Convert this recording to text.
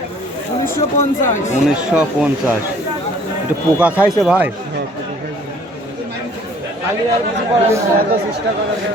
1950। 1950। একটু পোকা খাইছে ভাই। খালি আর কিছু করার নাই, এত চেষ্টা করা।